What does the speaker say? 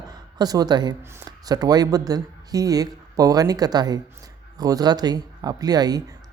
हसवत आहे. सटवाईबद्दल ही एक पौराणिक कथा आहे. रोज रात्री आपली आई.